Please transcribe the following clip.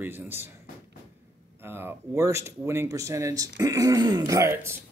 Reasons. Worst winning percentage, Pirates.